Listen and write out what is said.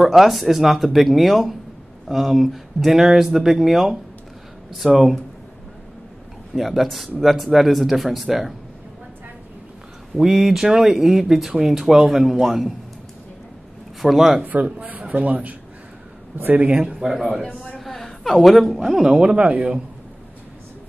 For us is not the big meal. Dinner is the big meal. So, yeah, that is a difference there. What time do you eat? We generally eat between 12 and 1 for lunch. For lunch. Say it again. What about us? Oh, I don't know. What about you?